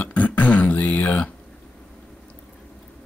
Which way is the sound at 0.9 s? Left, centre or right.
Left.